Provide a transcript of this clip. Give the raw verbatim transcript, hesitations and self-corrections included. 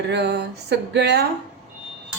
तर सगळ्या.